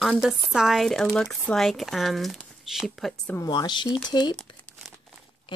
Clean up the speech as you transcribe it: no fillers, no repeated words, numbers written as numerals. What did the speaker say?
On the side, it looks like she put some washi tape.